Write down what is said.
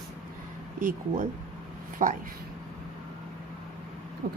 equal 5.